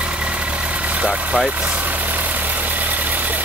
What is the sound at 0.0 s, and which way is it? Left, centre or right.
Vehicle, right.